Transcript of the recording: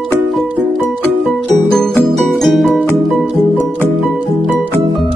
(no speech)